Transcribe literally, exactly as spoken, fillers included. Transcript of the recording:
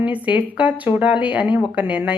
సేఫ్గా చూడాలి అని ఒక నిర్ణయం.